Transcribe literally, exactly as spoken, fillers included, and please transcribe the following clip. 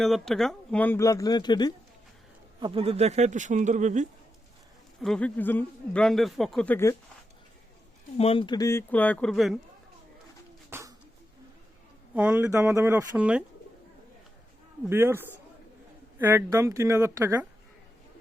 হাজার টাকা। Oman blood লাইনের টেডি আপনাদের দেখায় একটু সুন্দর বেবি। রফিক পিজন ব্র্যান্ডের পক্ষ থেকে ওমান টেডি ক্রয় করবেন, অনলি দামাদামের অপশন নাই ভিউয়ার্স, একদম তিন হাজার টাকা।